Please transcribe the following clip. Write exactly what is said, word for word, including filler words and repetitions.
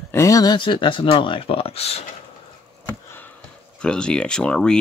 And that's it. That's the Gnarlax box. For those of you who actually want to read.